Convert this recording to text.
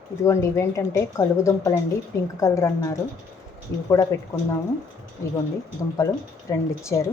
ఇదిగోండి, ఇవేంటంటే కలువ దుంపలండి, పింక్ కలర్ అన్నారు. ఇవి కూడా పెట్టుకుందాము. ఇదిగోండి దుంపలు రెండు ఇచ్చారు.